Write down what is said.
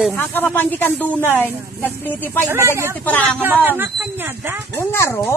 Ang kapapanji kandunay, nagpliti pa, imadan yung ti parang mo. Kanya da. Nga ro.